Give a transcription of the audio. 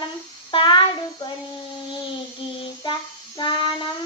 పాడుకొని గీత గానం.